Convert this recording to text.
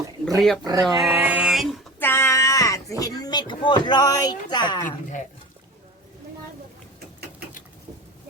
เรียบร้อย จ้า จะเห็นเม็ดข้าวโพดลอยจ้า กินแท้